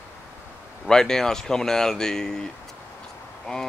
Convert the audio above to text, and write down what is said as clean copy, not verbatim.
Right now it's coming out of the